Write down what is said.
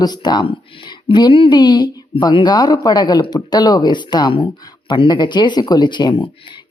కొలుస్తాము. వెండి బంగారు పడగలు పుట్టలో వేస్తాము, పండగ చేసి కొలిచేము.